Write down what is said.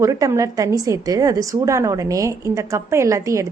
ஒரு டம்ளர் தண்ணி சேர்த்து அது சூடான உடனே இந்த கப்பை எல்லாத்தையும் எடுத்து